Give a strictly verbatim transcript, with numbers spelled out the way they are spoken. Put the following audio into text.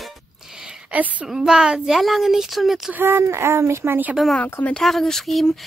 Es war sehr lange nichts von mir zu hören. Ähm, ich meine, ich habe immer Kommentare geschrieben.